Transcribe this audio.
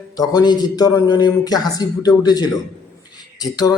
তখনই চিত্তরঞ্জনের মুখে হাসি ফুটে উঠেছিল।